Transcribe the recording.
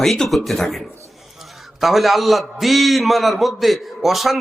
করতে থাকেন। তাহলে আল্লাহ দিন মানার মধ্যে অশান্তি।